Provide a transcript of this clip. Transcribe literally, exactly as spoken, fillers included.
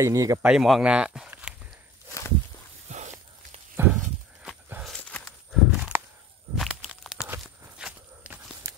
นี่ก็ไปมองหน้า